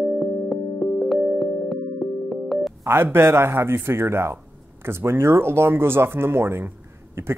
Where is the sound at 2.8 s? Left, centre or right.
Right.